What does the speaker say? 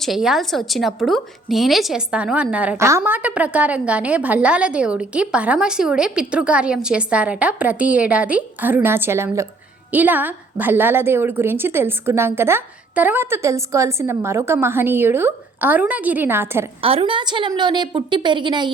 చేయాల్సి వచ్చినప్పుడు నేనే చేస్తాను అన్నారట. ఆ మాట ప్రకారంగానే భల్లాల దేవుడికి పరమశివుడే పితృకార్యం చేస్తారట ప్రతి ఏడాది అరుణాచలంలో. ఇలా భల్లాల దేవుడి గురించి తెలుసుకున్నాం కదా. తర్వాత తెలుసుకోవాల్సిన మరొక మహనీయుడు అరుణగిరినాథర్. అరుణాచలంలోనే పుట్టి పెరిగిన